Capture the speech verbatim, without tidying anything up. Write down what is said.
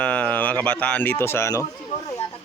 Mga kabataan dito sa ano.